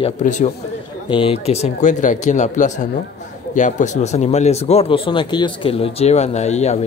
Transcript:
A precio que se encuentra aquí en la plaza, ¿no? Ya pues los animales gordos son aquellos que los llevan ahí a